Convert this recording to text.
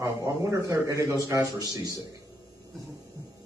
I wonder if any of those guys were seasick.